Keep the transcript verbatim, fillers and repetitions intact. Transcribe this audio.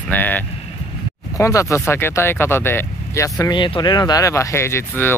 ね。混雑避けたい方で休み取れるのであれば平日。